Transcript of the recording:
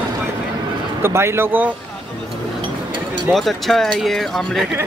तो भाई लोगों बहुत अच्छा है ये आमलेट।